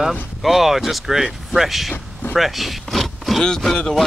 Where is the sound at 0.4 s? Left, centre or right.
Centre.